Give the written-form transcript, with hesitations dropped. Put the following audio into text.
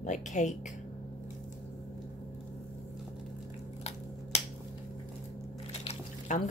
Like cake. I'm